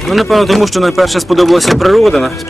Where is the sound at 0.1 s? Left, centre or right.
Centre.